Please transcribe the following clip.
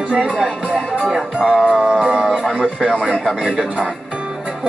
I'm with family. I'm having a good time.